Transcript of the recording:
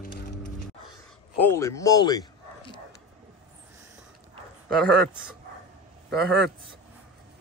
Holy moly. That hurts. That hurts.